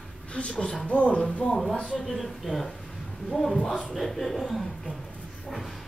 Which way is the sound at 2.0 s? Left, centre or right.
Centre.